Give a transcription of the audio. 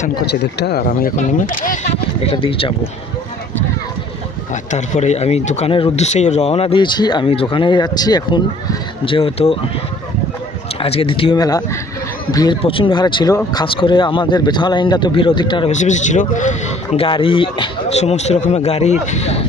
করছে দিকটা, আর আমি এখন নেমে এটা দিয়ে যাব। আর তারপরে আমি দোকানের উদ্দেশ্যে রওনা দিয়েছি। আমি দোকানে যাচ্ছি এখন, যেহেতু আজকে দ্বিতীয় মেলা, ভিড় প্রচণ্ড হারে ছিল। খাস করে আমাদের বেথুয়া লাইনটা তো ভিড় ওদিকটা আরও বেশি বেশি ছিল। গাড়ি, সমস্ত রকমের গাড়ি।